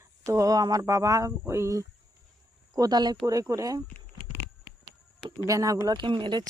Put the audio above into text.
তো আমার বাবা ওই কোদালে করে করে বেনাগুলোকে মেরেছে।